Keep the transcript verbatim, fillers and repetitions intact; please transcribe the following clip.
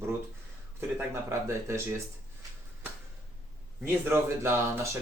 Brud, który tak naprawdę też jest niezdrowy dla naszego.